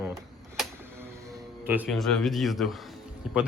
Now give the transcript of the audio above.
От. Тобто він вже від'їздив. І